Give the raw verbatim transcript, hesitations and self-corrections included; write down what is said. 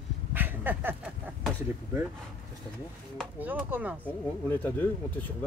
Ça, c'est des poubelles, certainement. On, Je recommence. On, on est à deux, on te surveille.